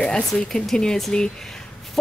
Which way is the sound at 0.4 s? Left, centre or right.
Centre.